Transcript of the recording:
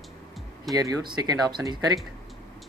Here your second option is correct.